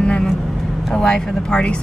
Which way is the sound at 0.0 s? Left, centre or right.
Centre.